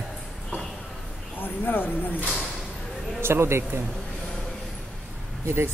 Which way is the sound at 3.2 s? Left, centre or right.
Right.